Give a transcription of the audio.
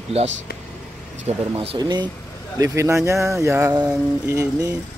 Belas juga baru masuk. Ini Livinanya yang ini.